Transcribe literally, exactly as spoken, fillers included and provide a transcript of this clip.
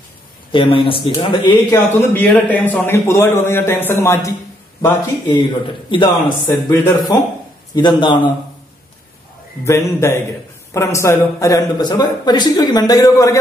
A minus B. അതുകൊണ്ട് എക്കകത്തുനിന്ന് ബിയുടെ terms ഉണ്ടെങ്കിൽ പൊതുവായിട്ട് വന്നു കഴിഞ്ഞാൽ ടേംസ് അങ്ങ് മാറ്റി ബാക്കി എയിലോട്ട്. ഇതാണ് set builder form. ഇതെന്താണ്? Venn diagram. പറയാൻ മനസ്സിലായല്ലോ? ആ രണ്ടും ചിലപ്പോ പരീക്ഷയ്ക്ക് നോക്കി when diagram ഒക്കെ വരയ്ക്കാൻ.